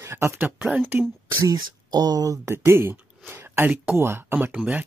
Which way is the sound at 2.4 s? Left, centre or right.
Right.